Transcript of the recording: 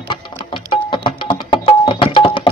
(no speech)